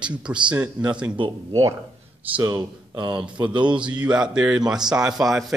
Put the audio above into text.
2% nothing but water. So for those of you out there in my sci-fi